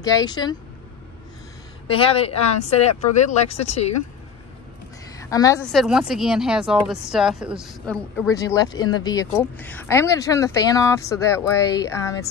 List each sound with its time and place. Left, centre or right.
0.0 s speech: centre
1.9 s speech: centre
5.2 s speech: centre